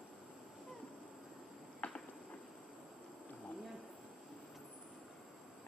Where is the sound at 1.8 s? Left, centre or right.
Left.